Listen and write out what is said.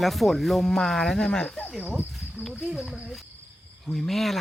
แล้วฝนลมมาแล้วนะแม่ เดี๋ยวดูดิมันมา หุยแม่